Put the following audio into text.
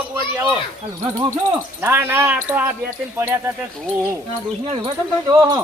બુઆજી, આવો. આ લુગડા ધોવો છો? ના ના, આ તો આ બે ત્રણ પડ્યા હતા તે ધોવું. આ ડોશીના લુગડા કેમ તમે ધોવો છો?